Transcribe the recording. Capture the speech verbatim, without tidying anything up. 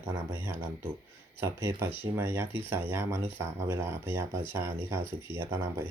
ตานัง ปะริหะรันตุ สัพเพ ปัจฉิมายะ ทิสายะ มะนุสสา อเวรา อัพยาปัชฌา อนีฆา สุขี อัตตานัง ปะ